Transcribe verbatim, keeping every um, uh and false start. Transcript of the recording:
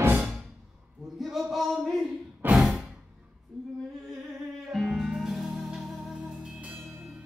would give up on me. Easily.